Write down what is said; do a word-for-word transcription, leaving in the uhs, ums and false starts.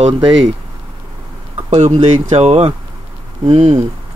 នទេខ្ពើមលេងចូលអឺ។